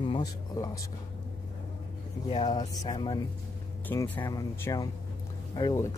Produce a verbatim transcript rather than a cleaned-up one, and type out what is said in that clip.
Famous Alaska. Yeah, salmon, king salmon, chum. I really.